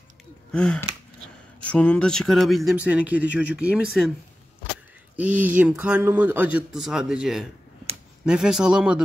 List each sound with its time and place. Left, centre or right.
0.5 s gasp: centre
1.7 s speech: centre
5.1 s speech: centre